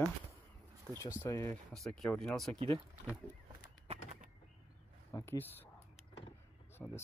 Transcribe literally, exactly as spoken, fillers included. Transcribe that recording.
Deci asta e, asta e cheia originală, se închide. S-a închis. S-a deschis.